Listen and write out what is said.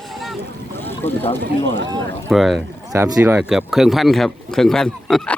ต้น300-400 เว้ย300-400เกือบเครื่องพันครับ เครื่องพัน